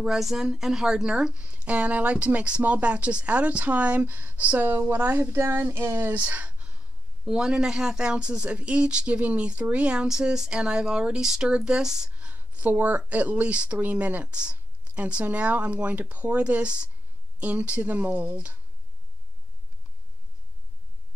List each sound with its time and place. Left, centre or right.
0.0 s speech: centre; by 5.4 s right
5.4 s a sound: right
6.1 s speech: centre